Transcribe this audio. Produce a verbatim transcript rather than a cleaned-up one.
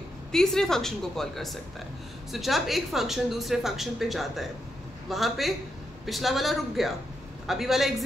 तीसरे फंक्शन को कॉल कर सकता है। सो, जब एक फंक्शन दूसरे फंक्शन पे जाता है, वहाँ पे पिछला वाला रुक गया, अभी वाला।